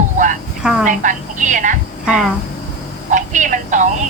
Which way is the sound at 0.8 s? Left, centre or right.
Right.